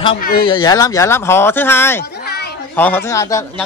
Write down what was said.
Không, dễ lắm, dễ lắm. Hồ thứ hai. Hồ thứ hai.